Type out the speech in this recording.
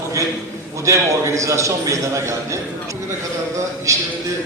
Bugün bu dev organizasyon meydana geldi. Bugüne kadar da işlerini.